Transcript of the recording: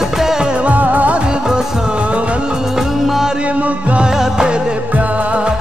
تے وار وو سانول، ماری مکایا تیݙے پیار۔